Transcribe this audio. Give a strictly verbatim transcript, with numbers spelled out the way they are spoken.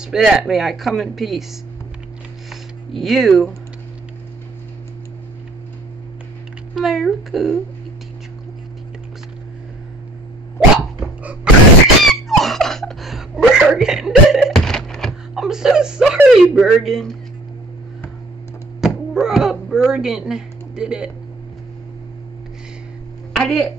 Spit at me, I come in peace. You. America. What? Bergen did it. I'm so sorry, Bergen. Bruh, Bergen did it. I didn't.